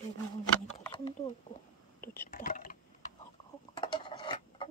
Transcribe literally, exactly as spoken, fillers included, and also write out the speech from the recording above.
먹으려니까 손도 얼고 또 춥다. 헉헉.